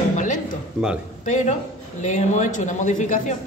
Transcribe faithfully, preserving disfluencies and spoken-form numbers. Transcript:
Más lento. Vale. Pero le hemos hecho una modificación.